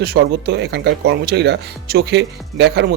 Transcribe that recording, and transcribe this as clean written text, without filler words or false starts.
সর্বত্র এখানকার কর্মচারীরা চোখে দেখার মতো।